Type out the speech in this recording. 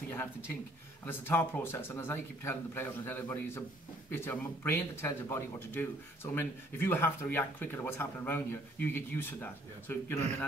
You have to think, and it's a thought process. And as I keep telling the players and tell everybody, it's your brain that tells your body what to do. So I mean, if you have to react quicker to what's happening around you, you get used to that. Yeah. So you know what I mean.